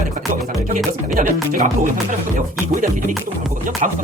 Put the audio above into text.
될 것 같아서 영상을 켜게 되었습니다. 왜냐하면 저희가 앞으로 영상을 촬영할 건데요. 이 도에 대한 개념이 계속 나올 거거든요. 다음부터.